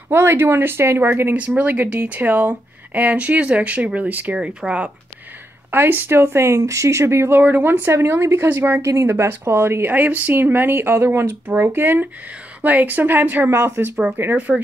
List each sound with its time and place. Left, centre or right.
0.1 s speech: right
1.3 s speech: right
4.4 s speech: right
5.7 s speech: right
7.3 s speech: right
8.8 s speech: right
13.5 s speech: right